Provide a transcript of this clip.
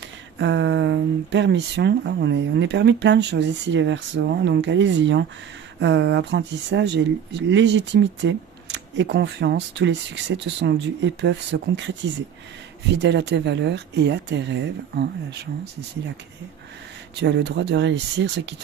Permission, ah, on est permis de plein de choses ici les Verseaux, hein, donc allez-y. Hein. Apprentissage et légitimité et confiance, tous les succès te sont dus et peuvent se concrétiser. Fidèle à tes valeurs et à tes rêves, hein, la chance ici, la clé. Tu as le droit de réussir ce qui te